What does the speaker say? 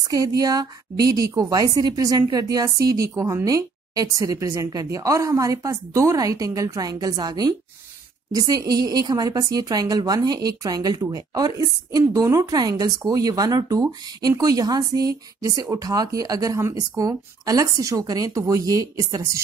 कह दिया, BD को Y से रिप्रेजेंट कर दिया, CD को हमने H से रिप्रेजेंट कर दिया और हमारे पास दो right angle triangles आ गई, जैसे ये एक हमारे पास ये ट्रायंगल 1 है, एक ट्रायंगल 2 है और इन दोनों ट्रायंगल्स को, ये 1 और 2, इनको यहां से जैसे उठा के अगर हम इसको अलग से शो करें तो वो ये इस तरह से।